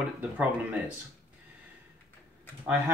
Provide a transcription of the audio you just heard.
What the problem is. I